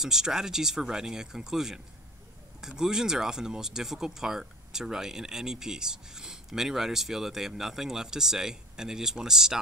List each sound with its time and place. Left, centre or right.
0.0 s speech: centre